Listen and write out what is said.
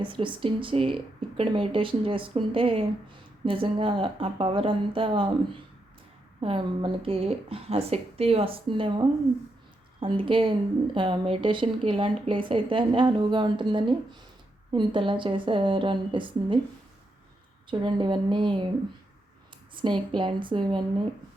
సృష్టించి ఇక్కడ మెడిటేషన్ చేసుకుంటే నిజంగా ఆ పవర్ అంతా మనకి ఆ శక్తి వస్తుందేమో. అందుకే మెడిటేషన్కి ఇలాంటి ప్లేస్ అయితే అనువుగా ఉంటుందని ఇంతలా చేశారు అనిపిస్తుంది. చూడండి, ఇవన్నీ స్నేక్ ప్లాంట్స్ ఇవన్నీ.